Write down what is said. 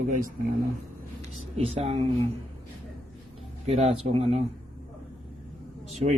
Guys, ng ano, isang pirasong ano, shrimp.